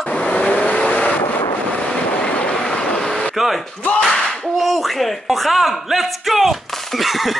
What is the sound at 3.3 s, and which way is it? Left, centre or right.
Speech, centre.